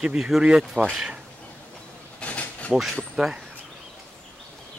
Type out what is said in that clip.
Bir hürriyet var. Boşlukta.